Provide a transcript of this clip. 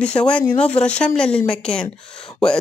بثواني نظرة شاملة للمكان.